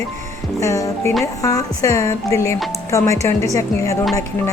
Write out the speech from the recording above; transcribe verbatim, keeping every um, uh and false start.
പിന്നെ ആ ഇതില്ലേ, ടൊമാറ്റോന്റെ ചട്നി, അതും ഉണ്ടാക്കിയിട്ടുണ്ടായിരുന്നു.